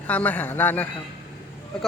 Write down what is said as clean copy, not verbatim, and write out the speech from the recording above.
ท่ามหาราชนะครับ แล้วก็